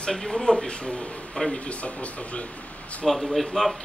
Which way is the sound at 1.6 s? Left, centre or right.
Left.